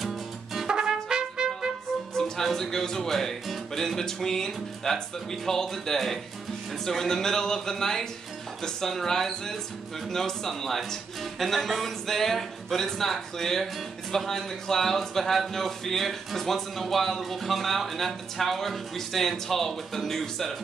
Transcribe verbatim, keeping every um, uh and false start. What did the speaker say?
Sometimes it comes, sometimes it goes away, but in between, that's what we call the day. And so in the middle of the night, the sun rises with no sunlight. And the moon's there, but it's not clear. It's behind the clouds, but have no fear, 'cause once in a while it will come out, and at the tower, we stand tall with a new set of